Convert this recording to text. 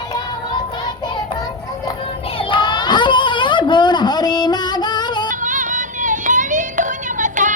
આવો ગુણ હરિના ગાવો.